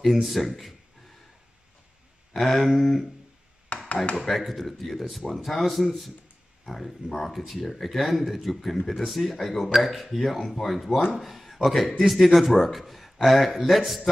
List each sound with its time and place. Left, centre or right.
0.0 s speech: centre
2.3 s speech: centre
3.9 s speech: left
4.2 s speech: centre